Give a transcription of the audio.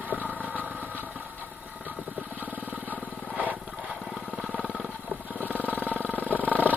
(no speech)